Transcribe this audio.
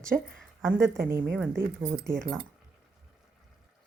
அந்த தண்ணியுமே வந்து இப்போ ஊற்றிடலாம்.